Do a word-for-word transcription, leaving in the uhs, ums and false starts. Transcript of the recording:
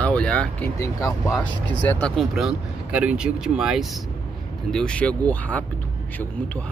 Olhar, quem tem carro baixo, quiser tá comprando, cara, eu indico demais, entendeu? Chegou rápido, chegou muito rápido.